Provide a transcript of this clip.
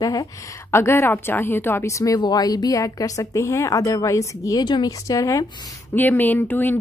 है। अगर आप चाहें तो आप इसमें वो ऑयल भी ऐड कर सकते हैं, अदरवाइज़ ये जो मिक्सचर है ये मेन टू।